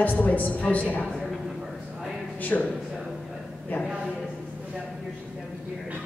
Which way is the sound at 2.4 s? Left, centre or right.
Left.